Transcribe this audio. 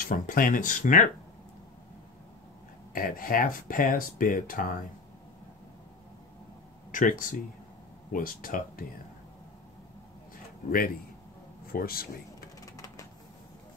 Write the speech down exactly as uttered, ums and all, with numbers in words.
From Planet Snert. At half past bedtime, Trixie was tucked in, ready for sleep.